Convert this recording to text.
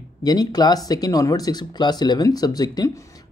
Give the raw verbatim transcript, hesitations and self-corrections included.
यानी class second onwards except class eleven subject in।